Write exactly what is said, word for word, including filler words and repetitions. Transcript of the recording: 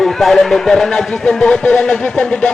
पाहायला मिळतं. रनआउटची संधी होती, रनआउटची संधी.